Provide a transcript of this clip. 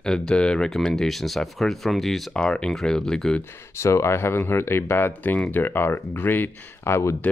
The recommendations I've heard from these are incredibly good. So I haven't heard a bad thing. They are great. I would